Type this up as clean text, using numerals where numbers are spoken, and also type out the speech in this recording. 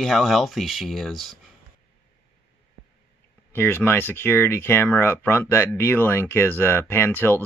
How healthy she is. Here's my security camera up front. That D-Link is a Pantilt